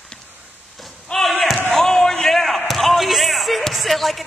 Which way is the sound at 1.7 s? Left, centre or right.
Centre.